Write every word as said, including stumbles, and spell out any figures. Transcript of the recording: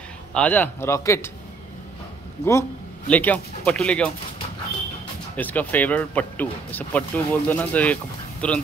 आजा रॉकेट, गु लेके आओ, पट्टू लेके आओ। इसका फेवरेट पट्टू, इसे पट्टू बोल दो ना तो ये तुरंत।